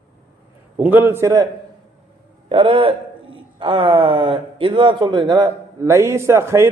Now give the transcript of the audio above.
உங்கள் சிற யாரு இதுதான் சொல்றீங்க. லைச.